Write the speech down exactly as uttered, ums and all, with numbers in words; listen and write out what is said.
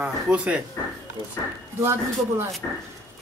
हाँ, खुश है। दो आदमी को बुलाए।